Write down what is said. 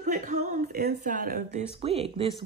Put combs inside of this wig. This